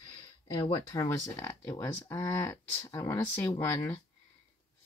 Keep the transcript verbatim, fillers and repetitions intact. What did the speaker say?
Uh, what time was it at? It was at, I wanna say one.